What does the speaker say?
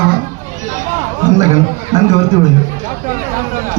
நல்ல நன்கு வறுத்து விடுங்க.